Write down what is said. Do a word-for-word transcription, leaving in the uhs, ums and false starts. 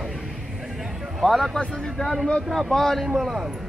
Para com essas ideias no meu trabalho, hein, malandro.